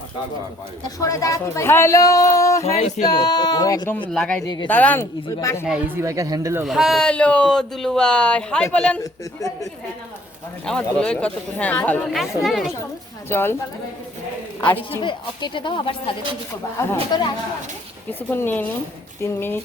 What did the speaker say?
সরে দাঁড়াতে পারি। হ্যালো। ও একদম লাগাই দিয়ে গেছে। দাঁড়ান। ইজি বাইকের, হ্যাঁ, ইজি বাইকের হ্যান্ডেলেও। হ্যালো দুলুভাই, হাই বলেন। আমার দুলুভাই কত, হ্যাঁ ভালো। চল আসছি। কেটে দাও, আবার ছাদে থেকে করবো। আর ভেতরে আসো। কিছুক্ষণ নিয়ে নি, 3 মিনিট।